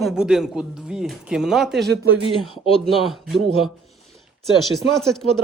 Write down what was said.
Будинку дві кімнати житлові, одна, друга. Це 16 квадратів.